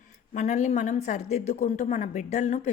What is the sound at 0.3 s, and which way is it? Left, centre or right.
A woman's voice, left.